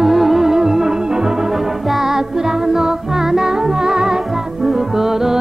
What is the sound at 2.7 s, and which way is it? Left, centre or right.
Music, centre.